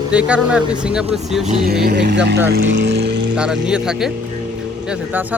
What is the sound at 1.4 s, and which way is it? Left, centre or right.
Speech, right.